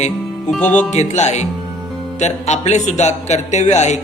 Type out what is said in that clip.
उपभोग घेतला आहे, तर आपले सुद्धा कर्तव्य आहे.